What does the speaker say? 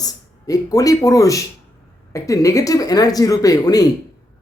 এই কলি পুরুষ একটি নেগেটিভ এনার্জি রূপে উনি।